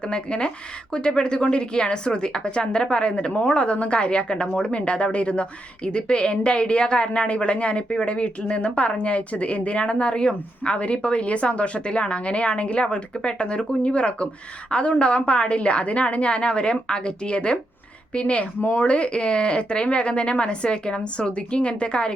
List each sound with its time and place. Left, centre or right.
0.1 s a woman's voice: left